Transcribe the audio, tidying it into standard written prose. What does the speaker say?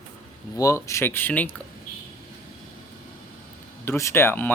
व शैक्षणिक दृष्ट्या.